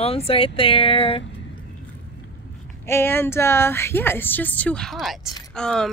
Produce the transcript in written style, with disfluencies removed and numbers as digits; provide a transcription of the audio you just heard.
Mom's right there. And yeah, it's just too hot.